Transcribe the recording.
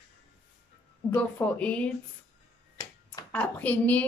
Go for it. Apprenez.